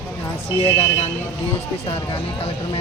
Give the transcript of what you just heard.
CA గారు కానీ, DSP sir కానీ, కలెక్టర్.